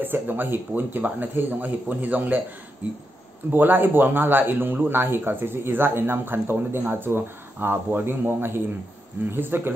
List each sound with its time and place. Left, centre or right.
0.0 s speech: right